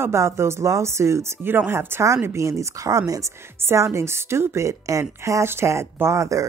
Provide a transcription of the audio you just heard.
About those lawsuits, you don't have time to be in these comments sounding stupid and hashtag bother.